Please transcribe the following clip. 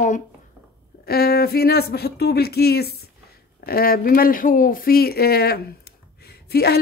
في ناس بحطوه بالكيس، بملحوه. في أهل.